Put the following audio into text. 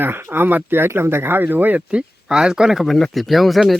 આમાં જ એટલા બધા આવી હોય જ હતી. આજ કોને ખબર નથી, ભેહું છે ને.